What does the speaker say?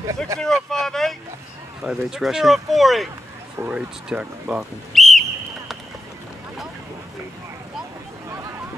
6058. 5-8 rushing. 6048. 4-8 tackle blocking.